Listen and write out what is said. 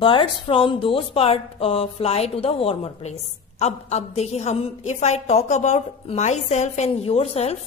Birds from those part fly to the warmer place. अब देखिए, हम if I talk about myself and yourself.